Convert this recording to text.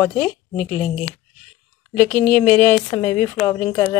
पौधे निकलेंगे। लेकिन ये मेरे यहाँ इस समय भी फ्लावरिंग कर रहा है।